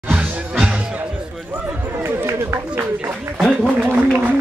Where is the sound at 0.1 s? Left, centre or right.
Centre.